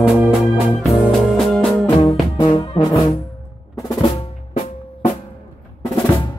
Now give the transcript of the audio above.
(no speech)